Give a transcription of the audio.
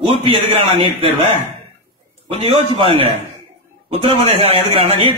UP எதுக்குறானா NEET தேர்வை? கொஞ்சம் யோசிச்சு பாருங்க. உத்தரப்பிரதேசம் எதுக்குறானா நீட்?